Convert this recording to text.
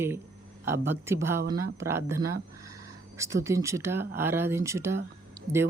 ఆ భక్తి భావన, ప్రార్థన, స్తుతించుట, ఆరాధించుట, దేవుని.